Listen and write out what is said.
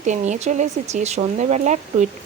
নিয়ে চলে এসেছি সন্ধেবেলার টুইট।